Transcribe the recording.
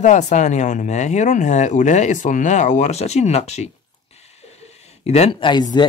صانع ماهر، هؤلاء صناع ورشة النقش. إذن أعزائي.